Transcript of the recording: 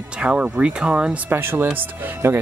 Tower Recon Specialist. Okay,